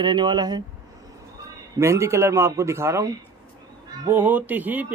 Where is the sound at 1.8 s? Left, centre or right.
Centre.